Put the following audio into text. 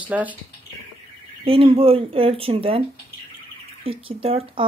Benim bu ölçümden 2, 4,